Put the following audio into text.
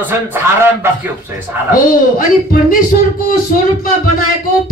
것은 사람밖에 없어요. 사람. हो, अनि परमेश्वरको स्वरूपमा बनाएको।